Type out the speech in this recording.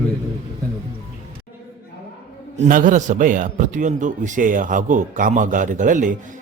ಧನ್ಯವಾದ. ನಗರಸಭೆಯ ಪ್ರತಿಯೊಂದು ವಿಷಯ ಹಾಗೂ ಕಾಮಗಾರಿಗಳಲ್ಲಿ.